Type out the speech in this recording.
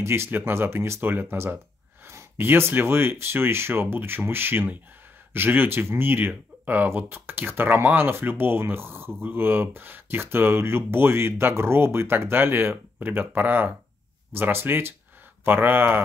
10 лет назад и не 100 лет назад. Если вы все еще, будучи мужчиной, живете в мире вот каких-то романов любовных, каких-то любовей до гроба и так далее, ребят, пора взрослеть, пора.